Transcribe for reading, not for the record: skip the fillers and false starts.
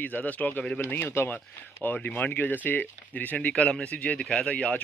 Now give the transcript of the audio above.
ज़्यादा stock available नहीं होता हमारा और डिमांड की वजह से रिसेंटली कल हमने सिर्फ ये दिखाया था, ये आ।